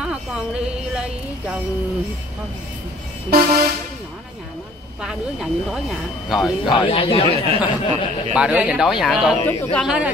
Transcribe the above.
Con đi lấy chồng. Mấy đứa nhỏ nó nhà nó ba đứa nhà nhịn đói nhà. Rồi rồi. Ba đứa nhịn đói nhà cô. Chúc tụi con hết.